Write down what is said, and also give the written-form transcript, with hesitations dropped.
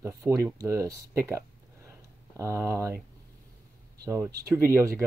The pickup. So it's two videos ago.